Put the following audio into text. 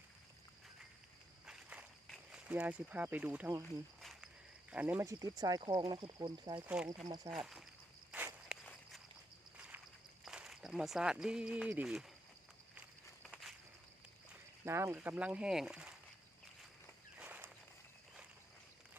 ยายสิพาไปดูทางนั้น อันนี้มันสิติดชายคลองนะทุกคน ชายคลองธรรมชาติ ธรรมชาติดีดี น้ำก็กำลังแห้ง